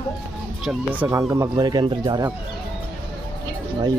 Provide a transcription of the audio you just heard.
चल खान के मकबरे के अंदर जा रहे हैं भाई।